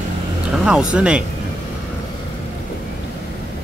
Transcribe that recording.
很好吃呢。